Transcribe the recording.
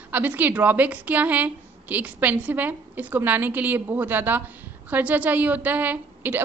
अब इसके ड्रॉबैक्स क्या हैं कि एक्सपेंसिव है, इसको बनाने के लिए बहुत ज़्यादा खर्चा चाहिए होता है। इट।